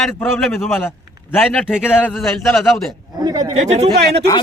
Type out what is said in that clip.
Problem आहे तुम्हाला? जाईल ना ठेकेदाराचं जाईल, चला जाऊ द्या. त्याची चूक आहे ना तुम्ही.